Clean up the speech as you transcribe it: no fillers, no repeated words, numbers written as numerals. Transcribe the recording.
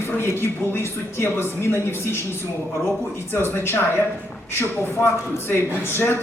Які були суттєво змінені в січні цього року, і це означає, що по факту цей бюджет.